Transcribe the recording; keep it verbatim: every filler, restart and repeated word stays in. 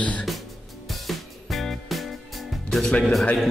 Just like the hike.